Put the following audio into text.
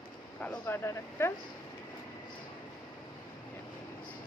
কালো গার্ডার একটা।